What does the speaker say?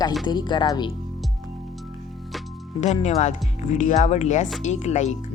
काहीतरी करावे. धन्यवाद. व्हिडिओ आवडल्यास एक लाईक.